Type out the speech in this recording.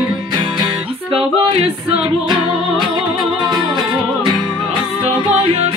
Оставаясь собой, оставаясь.